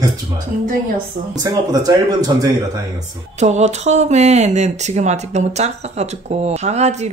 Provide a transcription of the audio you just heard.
전쟁이었어. 생각보다 짧은 전쟁이라 다행이었어. 저거 처음에는 지금 아직 너무 작아가지고 바가지로.